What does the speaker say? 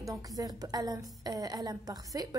Donc verbe à l'imparfait.